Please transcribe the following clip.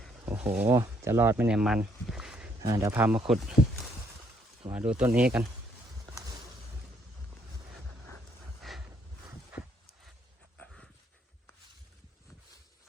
โอ้โห จะรอดไหมเนี่ยมัน เดี๋ยวพามาขุด มาดูต้นนี้กัน